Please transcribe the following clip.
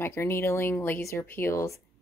Microneedling, laser peels.